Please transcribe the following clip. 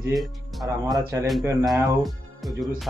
और हमारा चैनल पर नया हो तो जरूर।